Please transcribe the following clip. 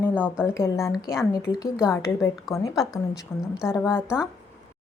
లోపలికి వెళ్ళడానికి అన్నిటికీ ఘాట్లు పెట్టుకొని పక్కన ఉంచుకుందాం. తర్వాత.